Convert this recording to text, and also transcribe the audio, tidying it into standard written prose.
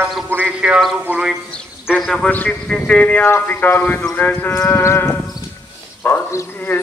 Trupului și a Duhului, desăvârșit sfințenia frica lui Dumnezeu. Pace ție.